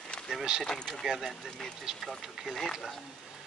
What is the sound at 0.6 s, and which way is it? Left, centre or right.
Speech, centre.